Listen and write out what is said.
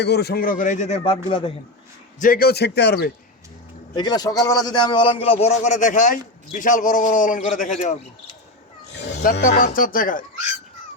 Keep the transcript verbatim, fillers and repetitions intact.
গরু সংগ্রহ করে। এই যে দেখেন বাটগুলা দেখেন, যে কেউ ছেঁকতে পারবে। এগুলা সকালবেলা যদি আমি অলানগুলো বড় করে দেখাই, বিশাল বড় বড় অলান করে দেখাইতে পারবো। চারটা পাঁচ চার জায়গায়।